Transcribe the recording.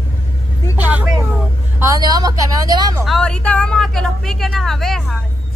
Sí, cabemos. ¿A dónde vamos, Carmen? ¿A dónde vamos? Ahorita vamos a que los piquen las abejas.